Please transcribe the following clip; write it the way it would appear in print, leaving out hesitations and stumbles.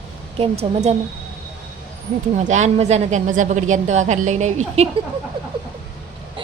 કેમ છો, મજામાં? નથી મજા? આન મજા નથી, આન મજા પકડી ગયા, દવાખાને લઈને આવી.